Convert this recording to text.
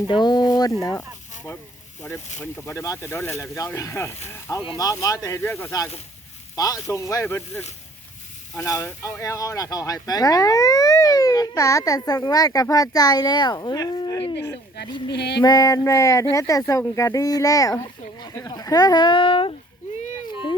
โดนเนาะ บ่ได้เพิ่นก็บ่ได้มาแต่โดนเลยแหละพี่น้อง เฮาก็มาแต่เฮ็ดเวียกก่อสร้างก็ปะส่งไว้เพิ่นอันน่ะเอาแอลเอาน่ะเข้าให้แป้ง ว้ายป๋าแต่ส่งไว้ก็พอใจแล้ว เห็นแต่ส่งกะดีมีแฮง แมนแมนเฮ็ดแต่ส่งก็ดีแล้วเฮ้อ